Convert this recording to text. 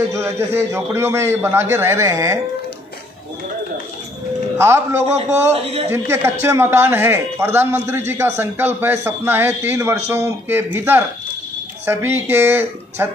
जो जैसे झोपड़ियों में ये बना के रह रहे हैं। आप लोगों को जिनके कच्चे मकान हैं, प्रधानमंत्री जी का संकल्प है, सपना है, 3 वर्षों के भीतर सभी के छत।